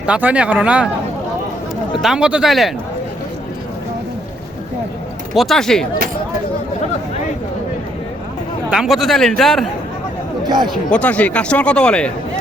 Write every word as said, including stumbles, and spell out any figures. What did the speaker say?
দাঁত হয়নি এখনো না? দাম কত চাইলেন? পঁচাশি। দাম কত চাইলেন স্যার? পঁচাশি। কাস্টমার কত বলে?